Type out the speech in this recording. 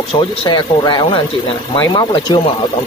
Số chiếc xe khô ráo nè anh chị nè, máy móc là chưa mở.